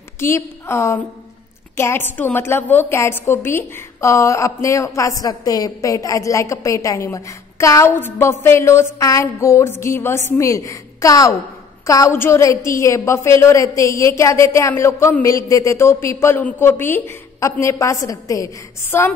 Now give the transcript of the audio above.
Keep cats too, मतलब वो cats को भी अपने पास रखते हैं pet, as like a pet animal. Cows, buffaloes and goats give us milk. Cow जो रहती है, बफेलो रहते हैं, ये क्या देते हैं हम लोग को? मिल्क देते हैं, तो पीपल उनको भी अपने पास रखते हैं। सम।